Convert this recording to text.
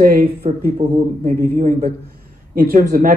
Say for people who may be viewing, but in terms of